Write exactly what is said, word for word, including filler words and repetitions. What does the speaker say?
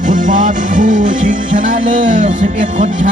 ฟุตบอลคู่ชิงชนะเลิศ สิบเอ็ด คนชาย